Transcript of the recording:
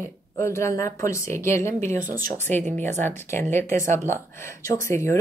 Öldürenler Polisiye Gerilim, biliyorsunuz çok sevdiğim bir yazardır kendileri, Tess abla. Çok seviyorum.